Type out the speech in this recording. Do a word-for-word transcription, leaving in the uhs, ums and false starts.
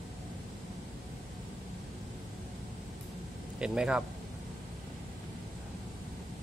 เห็นไหมครับ